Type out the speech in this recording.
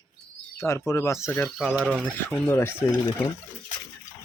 তারপরে বাচ্চাটার কালার অনেক সুন্দর আসছে, এই যে দেখুন।